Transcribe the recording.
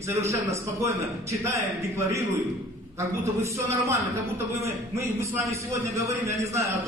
Совершенно спокойно читаем, декларируем, как будто бы все нормально, как будто бы мы с вами сегодня говорим, я не знаю, о том,